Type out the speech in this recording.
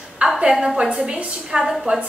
A perna pode ser bem esticada, pode